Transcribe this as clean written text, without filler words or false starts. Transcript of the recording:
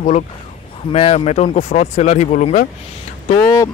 वो लोग, मैं तो उनको फ्रॉड सेलर ही बोलूँगा। तो।